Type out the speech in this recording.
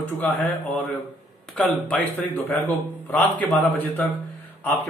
चुका है और कल 22 तारीख दोपहर को रात के 12 बजे तक आपके।